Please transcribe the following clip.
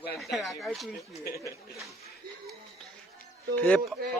একাই তুলছি।